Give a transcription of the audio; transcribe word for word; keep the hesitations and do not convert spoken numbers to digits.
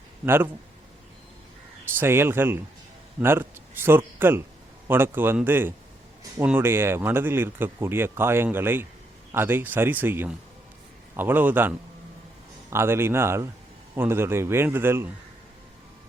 நற் செயல்கள், நற்சொற்கள் உனக்கு வந்து உன்னுடைய மனதில் இருக்கக்கூடிய காயங்களை அதை சரி செய்யும். அவ்வளவுதான். ஆதலினால் உன்னுடைய வேண்டுதல்.